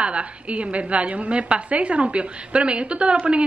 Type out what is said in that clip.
Y en verdad yo me pasé y se rompió. Pero miren, esto ustedes lo ponen.